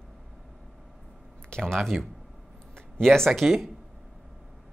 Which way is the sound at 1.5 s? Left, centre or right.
Centre.